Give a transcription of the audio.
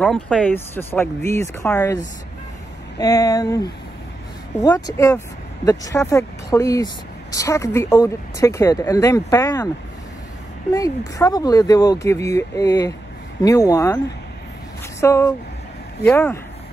Wrong place, just like these cars. And what if the traffic police check the old ticket and then ban? Maybe, probably they will give you a new one. So yeah.